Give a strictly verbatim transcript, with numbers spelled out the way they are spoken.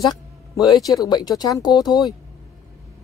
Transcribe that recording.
Rắc mới chữa được bệnh cho Chanko thôi.